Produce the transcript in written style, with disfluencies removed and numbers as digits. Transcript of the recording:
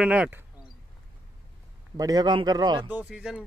Net बढ़िया काम कर रहा। दो सीजन।